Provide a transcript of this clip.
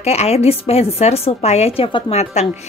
Pakai air dispenser supaya cepat matang.